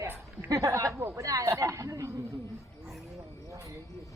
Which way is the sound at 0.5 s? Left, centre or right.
Right.